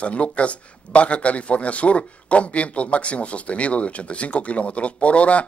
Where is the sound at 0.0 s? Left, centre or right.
Left.